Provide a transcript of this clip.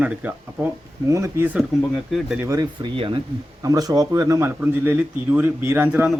എടുക്കുക. അപ്പോൾ 3 പീസ് എടുക്കുമ്പോൾ നിങ്ങൾക്ക് ഡെലിവറി ഫ്രീ ആണ്. നമ്മുടെ ഷോപ്പ് വരുന്നത് മലപ്പുറം ജില്ലയിൽ തിരൂർ ബീരാഞ്ചിറ എന്ന്.